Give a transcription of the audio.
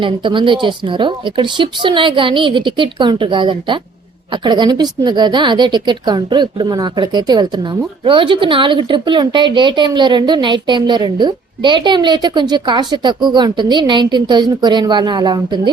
ఎంతమంది వచ్చేస్తున్నారు. ఇక్కడ షిప్స్ ఉన్నాయి కానీ ఇది టికెట్ కౌంటర్ కాదంట. అక్కడ కనిపిస్తుంది కదా, అదే టికెట్ కౌంటర్. ఇప్పుడు మనం అక్కడికైతే వెళ్తున్నాము. రోజుకు 4 ట్రిప్పులు ఉంటాయి. డే టైమ్ లో 2, నైట్ టైమ్ లో 2. డే టైమ్ లో అయితే కొంచెం కాస్ట్ తక్కువగా ఉంటుంది, 19,000 కొరియన్ వాళ్ళ అలా ఉంటుంది.